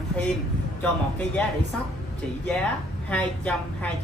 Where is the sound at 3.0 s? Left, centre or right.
Centre.